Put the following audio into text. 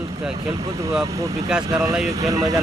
खेलकुदको विकास गर्नलाई यो खेल मैदान।